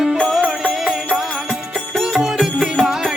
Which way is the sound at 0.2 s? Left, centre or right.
Centre.